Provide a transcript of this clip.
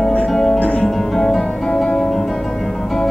(no speech)